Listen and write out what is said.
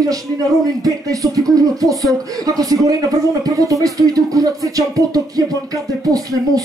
Ни на Ронин бетна и со фигури од восок. Ако си горе на прво, на првото место, иде у курац, сечам поток, јебан каде после мост.